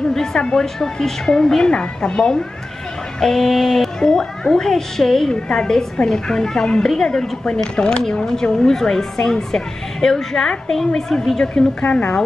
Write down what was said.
Dos sabores que eu quis combinar, tá bom? O recheio, tá, desse panetone, que é um brigadeiro de panetone, onde eu uso a essência, eu já tenho esse vídeo aqui no canal.